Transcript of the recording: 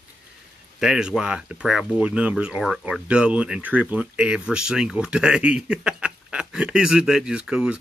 That is why the Proud Boys numbers are doubling and tripling every single day. Isn't that just cool as